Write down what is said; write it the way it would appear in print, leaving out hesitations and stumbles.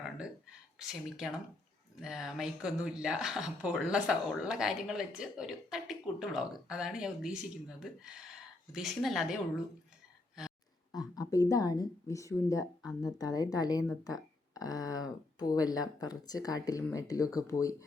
ക്ഷമിക്കണം, മൈക്കൊന്നുമില്ല. അപ്പോൾ ഉള്ള കാര്യങ്ങൾ വെച്ച് ഒരു തട്ടിക്കൂട്ട് വ്ളോഗ്, അതാണ് ഞാൻ ഉദ്ദേശിക്കുന്നത്. ഉദ്ദേശിക്കുന്നല്ല, അതേ ഉള്ളൂ. അപ്പോൾ ഇതാണ് വിഷുവിന്റെ അന്നത്തെ, അതായത് തലേന്നത്തെ പൂവെല്ലാം പറിച്ച് കാട്ടിലും മേട്ടിലുമൊക്കെ പോയി.